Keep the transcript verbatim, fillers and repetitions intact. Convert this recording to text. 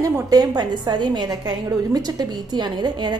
മുട്ടയും പഞ്ചസാരയും ഏലക്കായും കൂടെ ഒരുമിച്ചിട്ട് ബീറ്റ് ചെയ്യുകയാണെങ്കിൽ.